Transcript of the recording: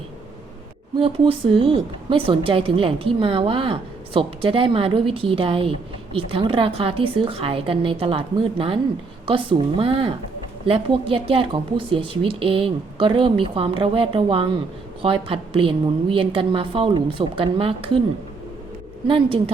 เมื่อผู้ซื้อไม่สนใจถึงแหล่งที่มาว่าศพจะได้มาด้วยวิธีใด อีกทั้งราคาที่ซื้อขายกันในตลาดมืดนั้นก็สูงมาก และพวกญาติๆของผู้เสียชีวิตเองก็เริ่มมีความระแวดระวัง คอยผลัดเปลี่ยนหมุนเวียนกันมาเฝ้าหลุมศพกันมากขึ้น นั่นจึง